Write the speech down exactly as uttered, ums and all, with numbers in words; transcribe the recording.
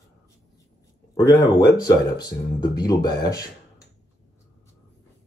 We're gonna have a website up soon, The Beetle Bash.